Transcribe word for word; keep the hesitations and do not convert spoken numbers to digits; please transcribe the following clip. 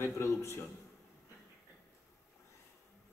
Reproducción.